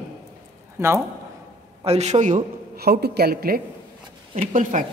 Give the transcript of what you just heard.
Now I will show you how to calculate ripple factor.